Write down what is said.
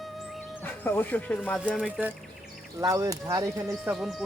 অবশ্য এর মাঝে আমি একটা লাউয়ের ঝাড় এখানে স্থাপন।